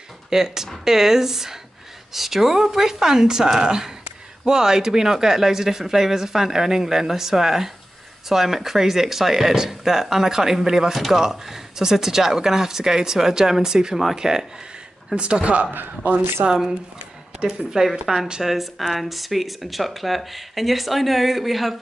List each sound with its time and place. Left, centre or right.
0.3 s speech: centre
15.1 s speech: right
15.7 s a man's voice: right
17.6 s speech: centre